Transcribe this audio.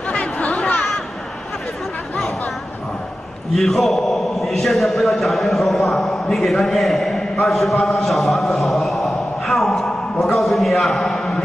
很疼的，他非常疼爱他。啊，以后你现在不要讲任何话，你给他念28张小房子，好不好？好。我告诉你啊。